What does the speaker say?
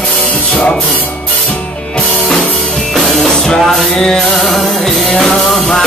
Trouble, and it's driving in my.